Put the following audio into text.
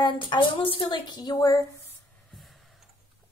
And I almost feel like you were